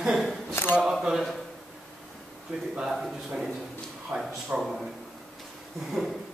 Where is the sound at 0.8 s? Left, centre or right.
Centre.